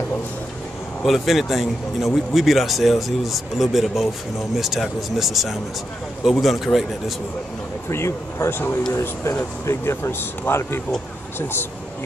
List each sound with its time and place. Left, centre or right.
1.0 s a man's voice: centre
7.9 s speech: left